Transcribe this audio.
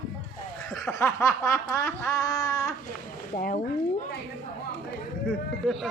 แจ๋ว